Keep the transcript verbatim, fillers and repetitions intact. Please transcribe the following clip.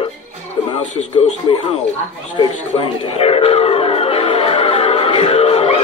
The mouse's ghostly howl stakes claim to.